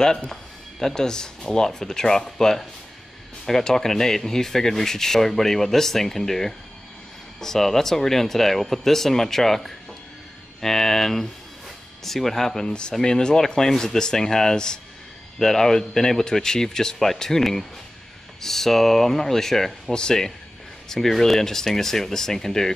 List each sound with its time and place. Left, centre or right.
0.3 s speech: centre
12.6 s speech: left